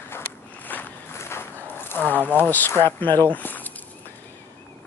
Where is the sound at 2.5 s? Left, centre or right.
Left.